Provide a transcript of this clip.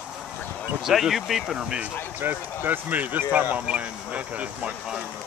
Is that you beeping or me? That's me. This time I'm landing. That's just my timer.